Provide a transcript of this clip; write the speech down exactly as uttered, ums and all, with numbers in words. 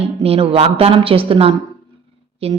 నేను వాగ్దానం చేస్తున్నాను.